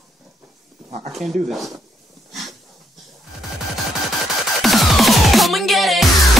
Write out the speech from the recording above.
I can't do this. Come and get it.